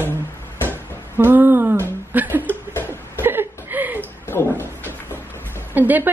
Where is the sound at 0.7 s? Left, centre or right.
Right.